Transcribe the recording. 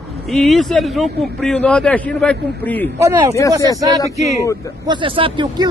E isso eles vão cumprir, o nordestino vai cumprir. Ô Nelson, você sabe que o que